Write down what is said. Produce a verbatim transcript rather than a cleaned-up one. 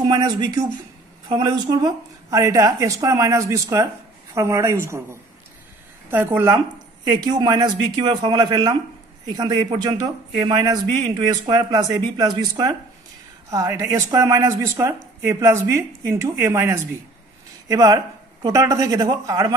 Minus b cube formula use করব আর এটা a square minus b square ফর্মুলাটা use করব। তাই করলাম, এ cube minus B কিউবের ফর্মুলা ফেললাম এখান থেকে এই পর্যন্ত, a minus b into a square plus a b plus b square, আর এটা a square minus b square, a plus b into a minus b। এবার টোটালটা থেকে দেখো আর।